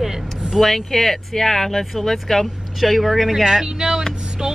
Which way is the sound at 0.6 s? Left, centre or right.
Centre.